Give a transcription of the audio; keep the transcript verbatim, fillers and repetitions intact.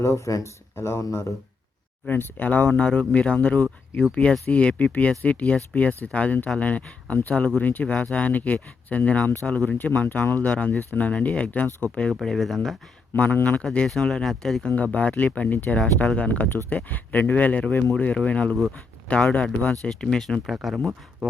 Hello friends, ఎలా ఉన్నారు? Friends, ఎలా ఉన్నారు? మీరందరూ UPSC, APPSC, TSPSC సాధించాలనే అంశాల గురించి, వ్యవసాయానికి చెందిన అంశాల గురించి మన ఛానల్ ద్వారా అందిస్తున్నానండి. ఎగ్జామ్స్కి ఉపయోగపడే విధంగా. మనం కనుక దేశంలోనే అత్యధికంగా బార్లీ పండించే రాష్ట్రాలు కనుక చూస్తే రెండు వేల ఇరవై మూడు ఇరవై నాలుగు third advance estimation ప్రకారము.